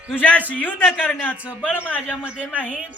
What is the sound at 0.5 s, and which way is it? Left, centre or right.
Speech, left.